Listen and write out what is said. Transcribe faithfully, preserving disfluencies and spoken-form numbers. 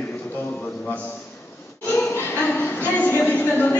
いることと存じます。あ、彼氏ができたのね。